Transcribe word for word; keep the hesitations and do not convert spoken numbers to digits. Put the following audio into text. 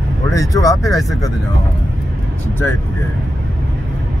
원래 이쪽 앞에가 있었거든요. 진짜 예쁘게.